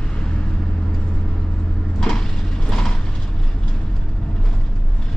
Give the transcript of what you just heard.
(no speech)